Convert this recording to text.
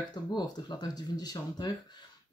Jak to było w tych latach 90.